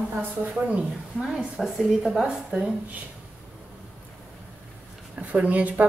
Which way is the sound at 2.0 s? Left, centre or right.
Centre.